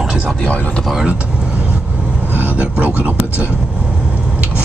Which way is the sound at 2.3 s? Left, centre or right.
Right.